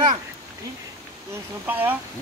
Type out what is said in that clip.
Serempak ya.